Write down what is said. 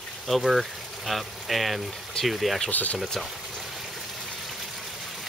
Over, up, and to the actual system itself.